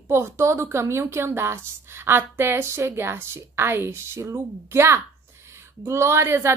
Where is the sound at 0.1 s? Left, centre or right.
Right.